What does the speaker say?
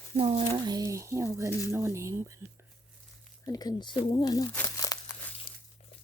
หน่อไอ้เหี่ยวเพิ่นหน่อแหนงเพิ่น เพิ่นขึ้นสูงอะเนาะ